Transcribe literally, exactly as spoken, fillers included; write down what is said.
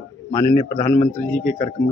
माननीय प्रधानमंत्री जी के कर।